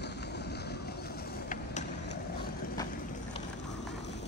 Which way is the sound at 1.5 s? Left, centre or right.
Left.